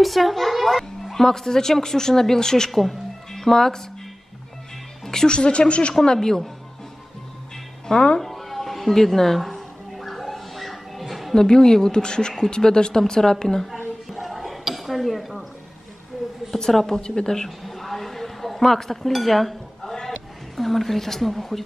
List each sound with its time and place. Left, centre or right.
0.0 s a child's voice: centre
5.0 s speech: centre
7.9 s speech: left
8.2 s a sound: centre
11.3 s a child's voice: centre
14.1 s a sound: centre
16.7 s a child's voice: centre
17.6 s a sound: centre
20.5 s a woman's voice: centre